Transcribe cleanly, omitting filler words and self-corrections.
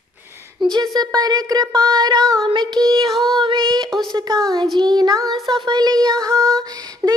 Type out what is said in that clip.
जिस पर कृपा राम की होवे उसका जीना सफल यहाँ।